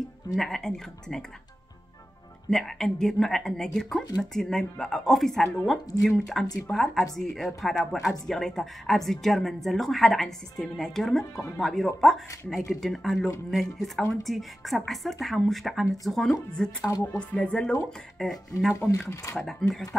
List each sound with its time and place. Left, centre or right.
0.4 s a woman's voice: centre
2.5 s a woman's voice: centre
18.8 s speech: centre
19.7 s speech: centre